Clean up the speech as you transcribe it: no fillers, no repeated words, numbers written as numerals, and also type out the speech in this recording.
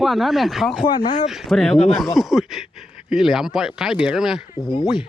ขวานนะแม่ขอขวานมาครับ เพื่อนเอากลับบ้านบ่ พี่แหลมปล่อยคลายเบรกได้ไหมโอ้โห